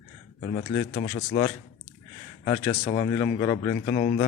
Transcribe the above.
Hörmətli tamaşaçılar, hər kəs salamlayıram Qara Brend kanalında.